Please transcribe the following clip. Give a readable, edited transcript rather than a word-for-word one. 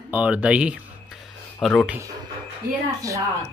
और दही और रोटी। ये रहा सलाद।